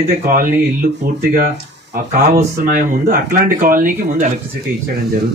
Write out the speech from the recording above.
అయితే కాలనీ ఇల్లు పూర్తిగా కావస్తున్నాయో ముందు అట్లాంటి కాలనీకి ముందు ఎలక్ట్రిసిటీ ఇచ్చడం జరుగుతుంది.